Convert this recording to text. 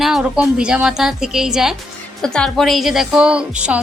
না, ওরকম ভিজা মাথা থেকেই যায়। তো তারপরে এই যে দেখো।